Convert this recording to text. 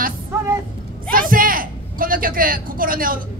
そしてこの曲、心根を。